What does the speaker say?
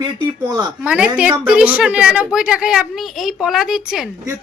পেটি পলা। মানে 3399 টাকায় আপনি এই পলা দিচ্ছেন।